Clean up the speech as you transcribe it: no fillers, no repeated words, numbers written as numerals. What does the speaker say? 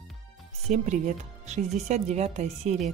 Всем привет! 69-я серия.